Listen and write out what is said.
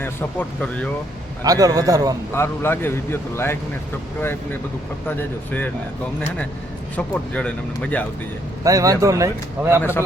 Support કરજો અને આગળ વધારવાનું. સારું લાગે વિડીયો તો લાઈક ને સબસ્ક્રાઈબ ને બધું કરતા જજો, શેર ને, તો અમને હે ને સપોર્ટ જડે ને અમને મજા આવતી જાય. કઈ વાંધો નહીં. હવે આપણે.